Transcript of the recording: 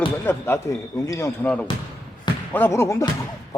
맨날 나한테 용준이 형 전화하라고. 나 물어본다고.